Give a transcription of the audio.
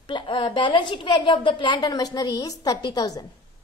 Balance sheet value of the plant and machinery is 30,000.